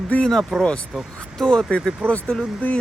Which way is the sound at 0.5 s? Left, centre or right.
Centre.